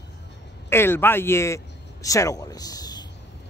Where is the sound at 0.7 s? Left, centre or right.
Centre.